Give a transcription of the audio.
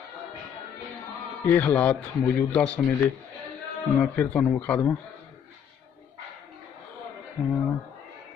ایہہ حالات موجودہ سمیں دے میں فیر تہانوں وکھا دیواں۔